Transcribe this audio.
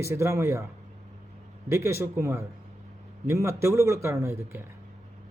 Siddaramaiah, DK Shivakumar, ನಿಮ್ಮ ತೆವಲುಗಳ ಕಾರಣ ಇದಕ್ಕೆ.